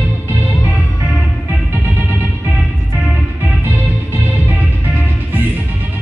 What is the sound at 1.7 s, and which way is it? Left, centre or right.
Music, right.